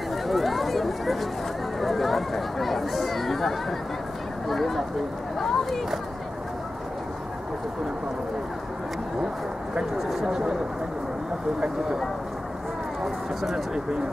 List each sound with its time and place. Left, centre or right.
0.3 s chatter: centre
1.8 s speech: centre
10.2 s speech: centre
13.0 s speech: centre